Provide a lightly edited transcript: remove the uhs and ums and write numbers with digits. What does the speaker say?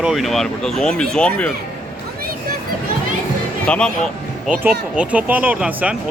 Oyunu var burada. Zombi, zombi. Tamam, o topu al oradan sen. O